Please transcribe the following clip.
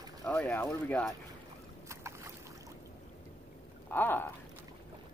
Oh yeah, what do we got? Ah.